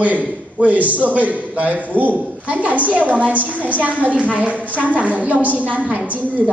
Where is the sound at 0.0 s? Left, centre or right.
Right.